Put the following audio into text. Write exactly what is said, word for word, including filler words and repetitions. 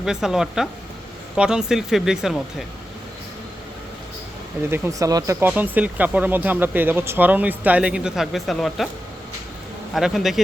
সালোয়ারটা cotton silk ফেব্রিক্সের মধ্যে। এই যে দেখুন, সালোয়ারটা কটন সিল্ক কাপড়ের মধ্যে আমরা পেয়ে যাবো, ছড়ানো স্টাইলে কিন্তু থাকবে সালোয়ারটা। আর এখন দেখি।